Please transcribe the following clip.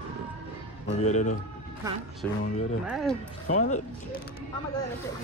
Wanna be out there though? Huh? So you wanna be out there? No. Come on, look. Oh my God.